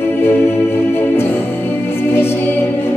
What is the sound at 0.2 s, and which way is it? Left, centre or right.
Music, left.